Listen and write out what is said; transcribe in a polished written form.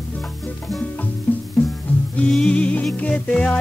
Y que te